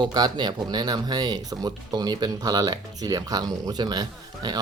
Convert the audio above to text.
ฟกัสเนี่ยผมแนะนำให้สมมติตรงนี้เป็น parallax สี่เหลี่ยมคางหมูใช่ไหมให้เอา